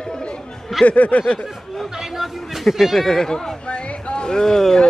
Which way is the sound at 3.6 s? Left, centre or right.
Left.